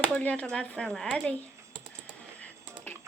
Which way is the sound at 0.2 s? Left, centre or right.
Centre.